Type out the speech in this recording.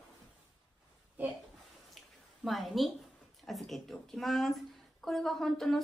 で、前に預けておきます。これは本当の。